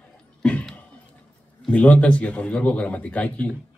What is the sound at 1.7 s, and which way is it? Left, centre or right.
Speech, centre.